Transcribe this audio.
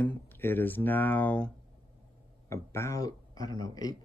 It is now about, I don't know, 8.